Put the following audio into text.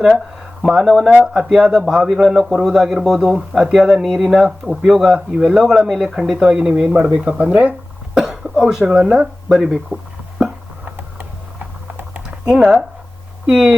ಮಾನವನ ಅತಿಯಾದ ಬಾವಿಗಳನ್ನು ಕೊರುವುದಾಗಿರ್ಬೋದು, ಅತಿಯಾದ ನೀರಿನ ಉಪಯೋಗ, ಇವೆಲ್ಲವುಗಳ ಮೇಲೆ ಖಂಡಿತವಾಗಿ ನೀವೇನು ಮಾಡಬೇಕಪ್ಪ ಅಂದರೆ ಅಂಶಗಳನ್ನು ಬರಿಬೇಕು. ಇನ್ನು ಈ